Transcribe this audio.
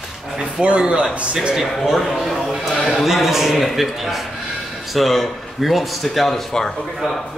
Before we were like 64. I believe this is in the 50s. So we won't stick out as far.